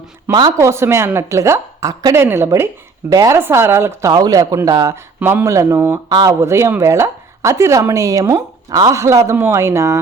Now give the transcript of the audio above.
మా కోసమే అన్నట్లుగా అక్కడే నిలబడి బేరసారాలకు తావు లేకుండా మమ్ములను ఆ ఉదయం వేళ అతి రమణీయము ఆహ్లాదము అయిన.